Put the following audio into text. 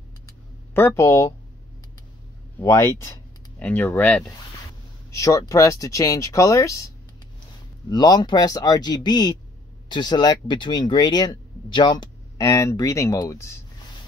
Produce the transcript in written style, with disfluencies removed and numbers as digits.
purple, white, and your red. Short press to change colors. Long press RGB to select between gradient, jump, and breathing modes.